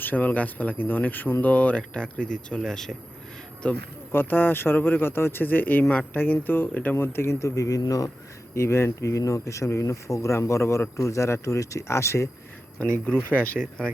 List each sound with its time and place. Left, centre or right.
0.0 s speech: left
4.1 s speech: left
8.5 s speech: left
13.2 s speech: left
13.6 s speech: centre